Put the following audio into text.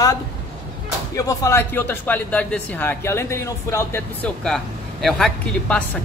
E eu vou falar aqui outras qualidades desse rack. Além dele não furar o teto do seu carro, é o rack que ele passa